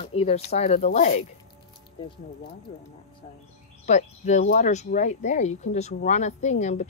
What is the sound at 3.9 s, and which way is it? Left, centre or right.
Speech, left.